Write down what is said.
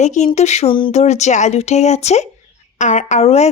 কিন্তু সুন্দর জাল উঠে গেছে। আর আরও।